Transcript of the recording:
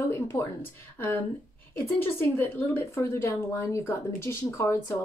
Important. It's interesting that a little bit further down the line, you've got the Magician card. So a